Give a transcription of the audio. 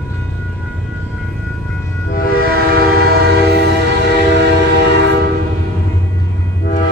(no speech)